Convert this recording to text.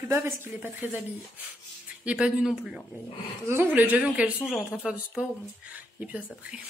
Plus bas parce qu'il est pas très habillé. Il est pas nu non plus. Hein, mais... De toute façon, vous l'avez déjà vu en caleçon, genre en train de faire du sport. Bon, et puis après.